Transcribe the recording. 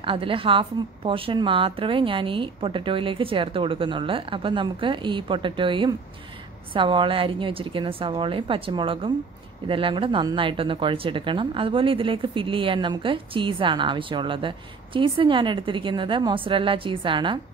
അതിൽ half portion മാത്രമേ ഞാൻ ഈ പൊട്ടറ്റോയിലേക്ക് ചേർത്ത് കൊടുക്കുന്നുള്ളൂ. അപ്പം നമുക്ക് ഈ പൊട്ടറ്റോയും സവാള, അരിഞ്ഞു വെച്ചിരിക്കുന്ന സവാളയും പച്ചമുളകും ഇതെല്ലാം കൂടെ നന്നായിട്ടൊന്ന് കുഴച്ചെടുക്കണം. അതുപോലെ ഇതിലേക്ക് ഫില്ല് ചെയ്യാൻ നമുക്ക് ചീസാണ് ആവശ്യമുള്ളത്. ചീസ് ഞാൻ എടുത്തിരിക്കുന്നത് മോസറല്ല ചീസാണ്.